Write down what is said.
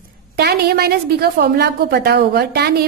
Tan A minus B का formula आपको पता होगा। Tan A